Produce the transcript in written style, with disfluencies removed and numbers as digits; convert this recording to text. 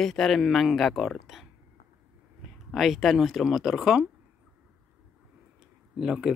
Estar en manga corta. Ahí está nuestro motorhome. Lo que